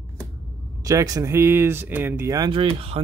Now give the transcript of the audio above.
Jaxson Hayes and DeAndre